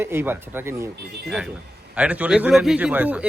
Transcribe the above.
এই বাচ্চাটাকে নিয়ে ঘুরবে, ঠিক আছে? আর এটা 40 দিনের এগুলো কি কিন্তু নিচে বয়স।